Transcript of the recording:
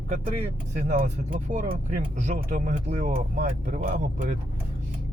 3. Сигнали світлофору, крім жовтого миготливого, мають перевагу перед.